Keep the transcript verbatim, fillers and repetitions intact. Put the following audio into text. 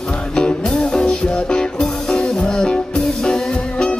Mind you'll never shut Quonset hut business.